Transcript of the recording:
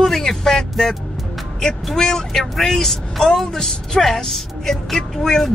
Soothing effect that it will erase all the stress and it will